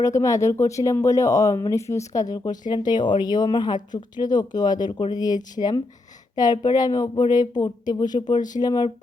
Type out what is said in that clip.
ওকে আমি আদর করছিলাম বলে, মানে ফিউজকে আদর করছিলাম, তাই অরিও আমার হাত শুকছিলো, তো ওকেও আদর করে দিয়েছিলাম। তারপরে আমি ওপরে পড়তে বসে পড়েছিলাম আর।